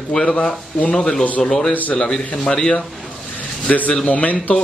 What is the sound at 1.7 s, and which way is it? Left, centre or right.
Speech, left.